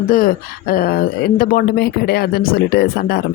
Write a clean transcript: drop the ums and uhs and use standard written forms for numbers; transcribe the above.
வந்து எந்த பாண்டுமே கிடையாதுன்னு சொல்லிட்டு சண்டை ஆரம்பிச்சு.